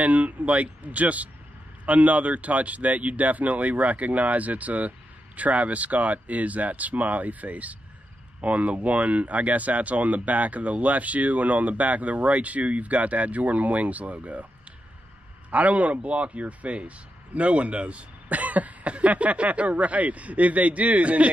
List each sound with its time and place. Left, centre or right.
0.0 s speech: right
15.5 s speech: right